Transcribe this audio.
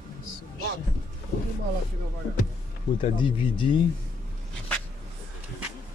Płyta DVD.